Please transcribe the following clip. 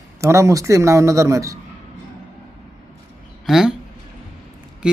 তোমরা মুসলিম না অন্য ধর্মের? হ্যাঁ, কি?